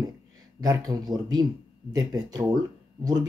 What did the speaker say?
Dar când vorbim de petrol, vorbim